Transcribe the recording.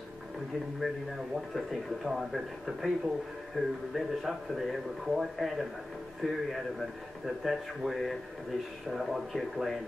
We didn't really know what to think at the time, but the people who led us up to there were quite adamant, very adamant, that that's where this object landed.